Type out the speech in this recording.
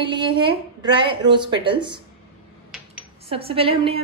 लिए है dry rose petals. सबसे पहले हमने यहाँ